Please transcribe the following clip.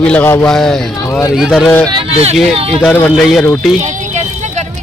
भी लगा हुआ है। और इधर देखिए, इधर बन रही है रोटी।